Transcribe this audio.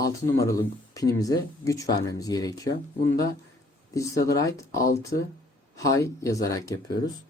6 numaralı pinimize güç vermemiz gerekiyor. Bunu da digital write 6 high yazarak yapıyoruz.